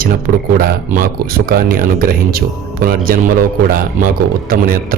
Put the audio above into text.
కూడా మాకు సుఖాన్ని అనుగ్రహించు. పునర్జన్మలో కూడా మాకు ఉత్తమ నేత్ర.